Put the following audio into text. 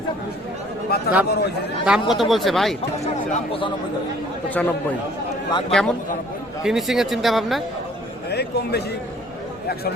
দাম কত বলছে ভাই? 95। কেমন ফিনিশিং এর চিন্তা ভাবনা? এই কম বেশি 100।